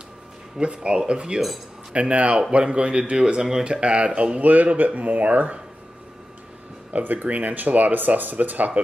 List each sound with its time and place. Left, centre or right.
0.6 s speech: right
2.0 s speech: right
2.6 s speech: right
3.2 s speech: right
3.8 s speech: right
4.4 s speech: right
7.0 s speech: right
7.2 s speech: right
7.5 s speech: right